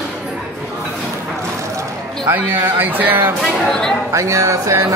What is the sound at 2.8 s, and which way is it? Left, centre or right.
Speech, right.